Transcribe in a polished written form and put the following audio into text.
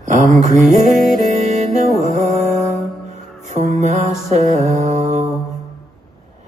I'm creating the world for myself.